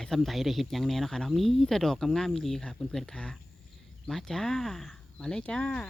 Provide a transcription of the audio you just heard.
ส่ำใดได้เห็ดหยังแน่เนาะค่ะเนาะมีแต่ดอกงามๆอีหลีค่ะเพื่อนๆค่ะ มาจ้า มาเลยจ้า